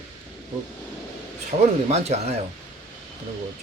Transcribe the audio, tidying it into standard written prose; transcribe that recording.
뭐 사고는 그렇게 많지 않아요. 그리고.